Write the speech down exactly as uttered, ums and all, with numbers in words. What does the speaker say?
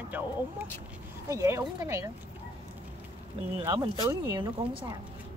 Chỗ úng á, nó dễ úng cái này lắm. Mình lỡ mình tưới nhiều nó cũng không sao.